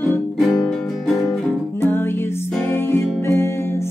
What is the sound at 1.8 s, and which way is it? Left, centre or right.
Music, left.